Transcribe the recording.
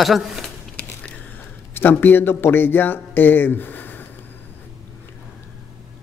Están pidiendo por ella.